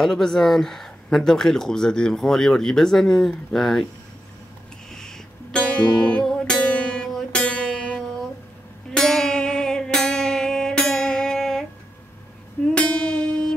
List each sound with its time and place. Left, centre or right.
0.0 s speech: centre
4.9 s music: centre
12.7 s music: centre